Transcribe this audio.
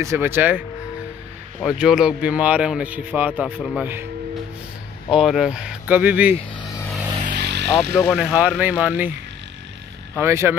से बचाए और जो लोग बीमार हैं उन्हें शिफा अता फरमाए। और कभी भी आप लोगों ने हार नहीं माननी, हमेशा।